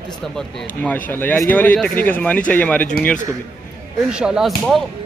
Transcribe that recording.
30 number दे। माशाल्लाह यार, ये वाली टेक्निक आजमानी चाहिए हमारे जूनियर्स को भी। इंशाअल्लाह आजमाओ।